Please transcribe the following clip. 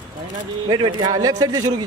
Wait wait, हाँ, left side से शुरू कीजिए।